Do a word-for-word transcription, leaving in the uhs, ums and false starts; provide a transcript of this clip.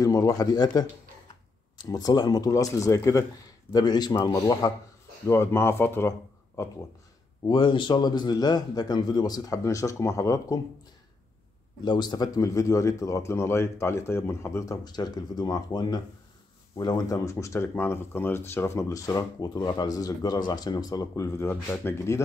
المروحة دي اتا لما تصلح الموتور الأصلي زي كده، ده بيعيش مع المروحة، بيقعد معاها فترة أطول. وان شاء الله بإذن الله ده كان فيديو بسيط حبينا نشاركه مع حضراتكم. لو استفدت من الفيديو يا ريت تضغط لنا like، تعليق طيب من حضرتك، وتشارك الفيديو مع اخواننا. ولو انت مش مشترك معنا في القناة يا ريت تشرفنا بالاشتراك وتضغط على زر الجرس عشان يوصلك كل الفيديوهات بتاعتنا الجديدة.